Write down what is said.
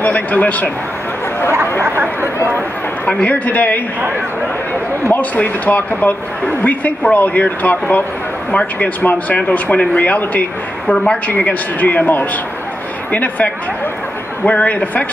Willing to listen. I'm here today mostly to talk about, we think we're all here to talk about March Against Monsanto's, when in reality we're marching against the GMOs. In effect, where it affects